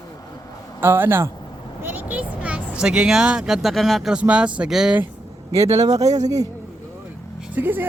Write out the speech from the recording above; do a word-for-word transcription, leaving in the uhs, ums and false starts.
Oh, ano? Merry Christmas. Sige nga, kanta ka nga Christmas. Sige. Sige, dalawa kayo, sige. Sige, sige.